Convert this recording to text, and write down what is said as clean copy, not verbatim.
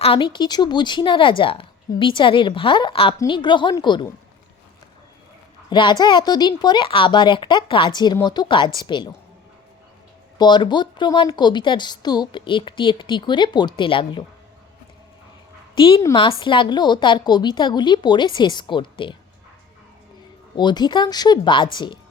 আমি কিছু বুঝি না রাজা, বিচারের ভার আপনি গ্রহণ করুন। রাজা এতদিন পরে আবার একটা কাজের মতো কাজ পেল। পর্বত প্রমাণ কবিতার স্তূপ একটি একটি করে পড়তে লাগলো। 3 মাস লাগলো তার কবিতাগুলি পড়ে শেষ করতে। অধিকাংশই বাজে।